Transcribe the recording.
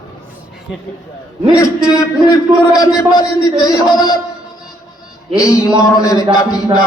নিশ্চিত মৃত্যুর ঘাটি পাড়ি দিতেই হবে। এই মরণের ঘাটিটা।